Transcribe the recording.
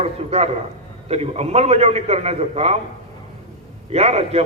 स्वीकारला तरी अंमलबजावणी करण्याचं काम या राज्या.